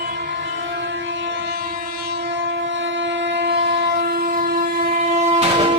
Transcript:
(no speech)